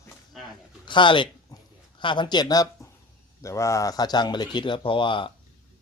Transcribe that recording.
ค่าเหล็ก5,700นะครับ แต่ว่าค่าช่างไม่ได้คิดครับ เพราะว่า